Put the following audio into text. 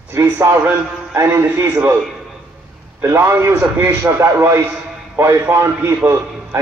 To be sovereign and indefeasible. The long usurpation of that right by a foreign people.